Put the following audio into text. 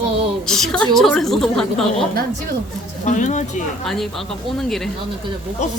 지하철에서도 만나고? 난 집에서 당연하지. 아니 아까 오는 길에. 나는 그냥 먹고.